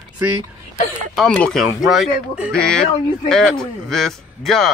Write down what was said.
See, I'm looking right dead at this guy.